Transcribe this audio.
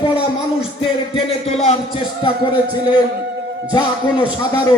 পড়া মানুষদের টেনে তোলার চেষ্টা করেছিলেন, যা কোনো সাধারণ।